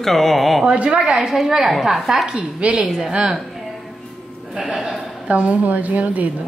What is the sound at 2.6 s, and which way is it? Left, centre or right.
Speech, right.